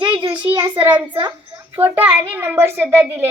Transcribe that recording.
जोशी या सरांचं फोटो आणि नंबर सुद्धा दिले.